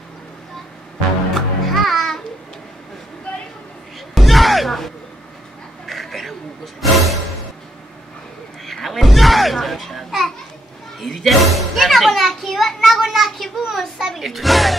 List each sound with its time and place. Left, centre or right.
1.3 s music: centre
3.3 s a sound: left
4.1 s music: centre
8.6 s a sound: centre
11.0 s children playing: centre
13.6 s music: centre